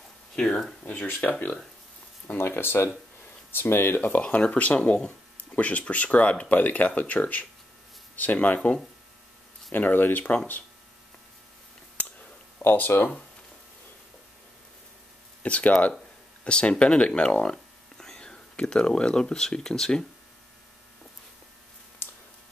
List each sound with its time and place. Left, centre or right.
0.4 s speech: centre
2.2 s speech: left
4.2 s speech: left
9.7 s speech: left
12.6 s speech: left
15.4 s speech: left